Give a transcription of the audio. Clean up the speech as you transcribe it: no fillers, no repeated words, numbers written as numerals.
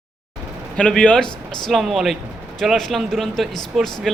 Hello viewers, আসসালামু আলাইকুম। চলে আসলাম দুরন্ত স্পোর্টস।